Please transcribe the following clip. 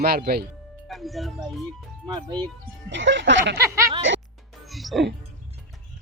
માર ભાઈ. માર ભાઈ.